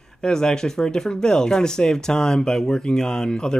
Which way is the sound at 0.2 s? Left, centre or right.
Centre.